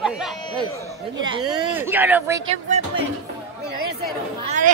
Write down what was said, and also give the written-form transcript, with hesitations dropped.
Mira, yo no fui, ¿quién fue, pues? Mira, ya se enojó.